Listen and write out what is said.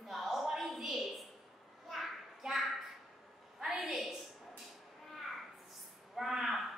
No, what is this? Yak. Yak. What is this? Ram. Ram.